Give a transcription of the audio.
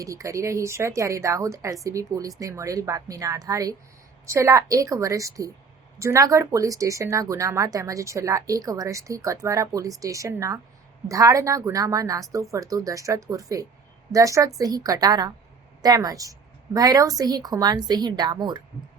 કરી રહી છે, ત્યારે દાહોદ એલસીબી પોલીસને મળેલ બાતમીના આધારે છેલ્લા એક વર્ષથી જૂનાગઢ પોલીસ સ્ટેશનના ગુનામાં તેમજ છેલ્લા એક વર્ષથી કતવારા પોલીસ સ્ટેશનના ધાડના ગુનામાં નાસતો ફરતો દશરથ ઉર્ફે દશરથસિંહ કટારા તેમજ ભૈરવસિંહ ખુમાનસિંહ ડામોર.